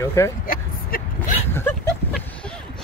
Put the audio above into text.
Okay? Yes.